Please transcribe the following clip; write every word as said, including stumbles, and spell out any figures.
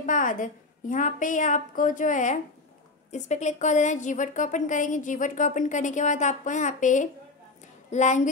बाद यहाँ पे आपको जो है इस पर क्लिक कर देना है। जीवर्ड को ओपन करेंगे। जीवर्ड को ओपन करने के बाद आपको यहाँ पे लैंग्वेज।